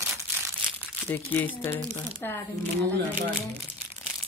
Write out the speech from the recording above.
देखिए इस तरह का।